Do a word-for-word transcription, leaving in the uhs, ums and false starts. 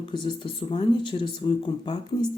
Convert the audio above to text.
Застосування через свою компактність.